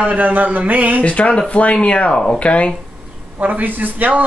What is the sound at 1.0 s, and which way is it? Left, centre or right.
Speech, left.